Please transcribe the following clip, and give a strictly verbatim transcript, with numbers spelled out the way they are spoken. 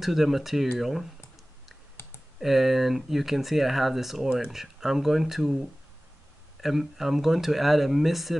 To the material, and you can see I have this orange. I'm going to um, I'm going to add emissive.